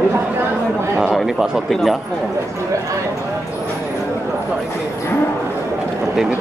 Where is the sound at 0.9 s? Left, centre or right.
Centre.